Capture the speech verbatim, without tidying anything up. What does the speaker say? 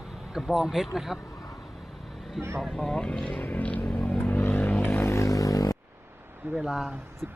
กระบองเพชรนะครับ ที่เขาค้อ ในเวลา